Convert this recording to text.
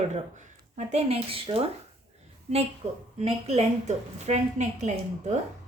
ಮತ್ತು next neck length, front neck length.